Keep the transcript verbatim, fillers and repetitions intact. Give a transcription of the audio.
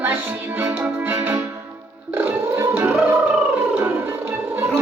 Машину.